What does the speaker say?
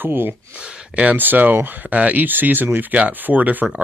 Cool. And so each season we've got 4 different